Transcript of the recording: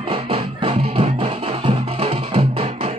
(no speech)